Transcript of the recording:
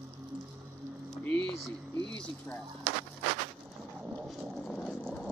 Easy, easy crab.